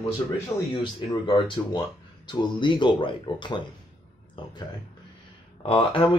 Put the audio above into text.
Was originally used in regard to what? To a legal right or claim. Okay. And we